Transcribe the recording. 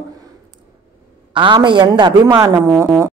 ఆమె యందు అభిమానము.